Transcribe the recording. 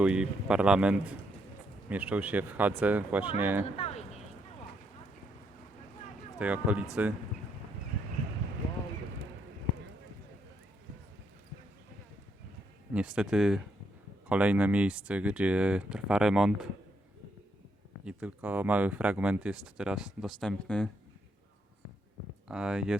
I parlament mieszczą się w Hadze, właśnie w tej okolicy. Niestety kolejne miejsce, gdzie trwa remont i tylko mały fragment jest teraz dostępny, a jest.